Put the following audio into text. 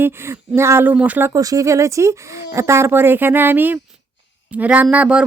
আলু মশলা কষিয়ে ফেলেছি। তারপরে এখানে আমি রান্না।